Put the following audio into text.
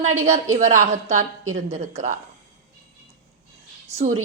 நடிகர் இவராகத்தான் இருந்திருக்கிறார். சூரிய.